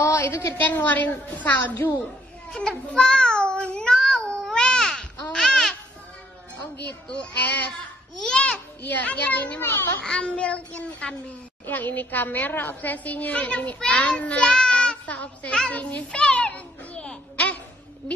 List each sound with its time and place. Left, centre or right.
0.3 s a woman's voice: left
0.6 s a woman's voice: left
1.6 s a woman's voice: left
2.9 s a sound: centre
7.3 s a woman's voice: left
8.2 s a child's voice: centre
8.9 s a woman's voice: left
9.6 s a child's voice: left
10.0 s a child's voice: left
11.6 s a woman's voice: left
16.1 s a sound: left